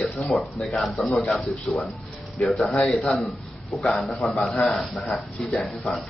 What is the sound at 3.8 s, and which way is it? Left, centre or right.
Speech, centre.